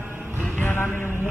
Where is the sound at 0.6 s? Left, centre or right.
Left.